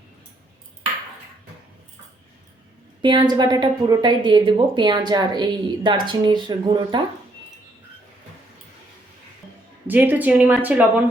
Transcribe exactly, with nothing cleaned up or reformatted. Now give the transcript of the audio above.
পেঁয়াজ বাটাটা পুরোটাই দিয়ে দেবো, পেঁয়াজ আর এই দারচিনির গুঁড়োটা। যেহেতু চিংড়ি মাছে লবণ।